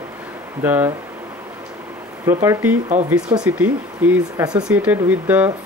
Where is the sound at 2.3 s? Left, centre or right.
Centre.